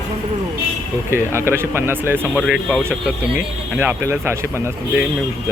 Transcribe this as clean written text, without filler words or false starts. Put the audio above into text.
Okay, 1150ला हे समोर rate पाहू शकता तुम्ही आणि आपल्याला 650मध्ये मिळून जाईल.